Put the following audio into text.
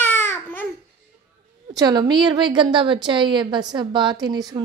चलो मीर भाई गंदा बच्चा है ये, बस अब बात ही नहीं सुन।